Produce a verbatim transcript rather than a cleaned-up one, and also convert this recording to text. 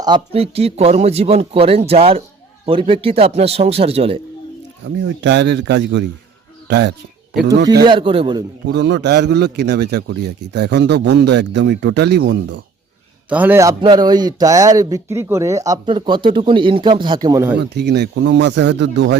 আপনি কি কর্মজীবন করেন যার পরিপ্রেক্ষিতে আপনার সংসার চলে? আমি ওই টায়ারের কাজ করি, টায়ার। একটু ক্লিয়ার করে বলুন। পুরনো টায়ারগুলো কেনা বেচা করি আর কি। তা এখন তো বন্ধ, একদমই টোটালি বন্ধ। তাহলে আপনার ওই টায়ার বিক্রি করে আপনার কতটুকুন ইনকাম থাকে মনে হয়? কোনো ঠিক নেই, কোনো মাসে হয়তো দু।